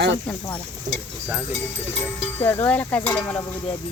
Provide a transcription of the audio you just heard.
सांगते ना तुम्हाला. सांगेल तरी काय. त्या डोळ्याला काय झालं मला बघू दे आधी.